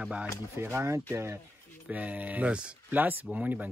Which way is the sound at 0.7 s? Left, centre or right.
Right.